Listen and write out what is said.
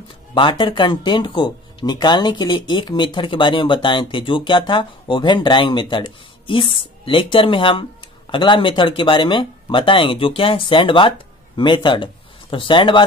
Water content को निकालने के लिए एक मेथड के बारे में बताए थे, जो क्या था, oven drying method. इस लेक्चर में हम अगला मेथड के बारे में बताएंगे जो क्या है, sand bath method. तो सैंड बाथ।